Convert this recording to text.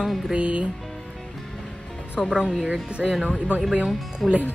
Gray. Sobrang weird. Tapos ayun o, ibang-iba yung kulay.